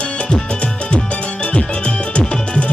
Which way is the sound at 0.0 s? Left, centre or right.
Left.